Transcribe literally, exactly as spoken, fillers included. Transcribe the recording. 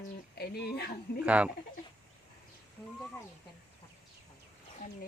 ไอ้นี่อย่างนี้ ครับ นู้นก็ค่ะอย่างกันค่ะ อันนี้